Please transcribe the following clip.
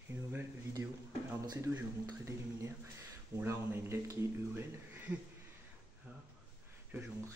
Une nouvelle vidéo. Alors dans cette vidéo, je vais vous montrer des luminaires. Bon là, on a une LED qui est EOL. Voilà. Je vais vous montrer.